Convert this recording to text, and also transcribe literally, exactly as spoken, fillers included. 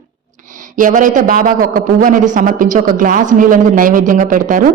ఎవరైతే బాబాకు ఒక పువ్వు అనేది సమర్పించి ఒక గ్లాస్ నీళ్ళు అనేది నైవేద్యంగా పెడతారో.